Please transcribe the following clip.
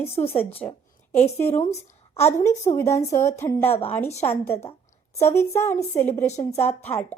सुसज्ज AC rooms, आधुनिक सुविधांसह थंडावा आणि शांतता, चवीचा आणि सेलिब्रेशनचा थाट.